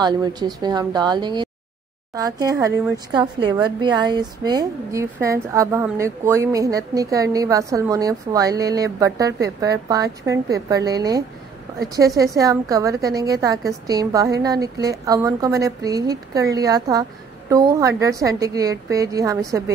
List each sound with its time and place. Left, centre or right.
0.0 s a woman's voice: centre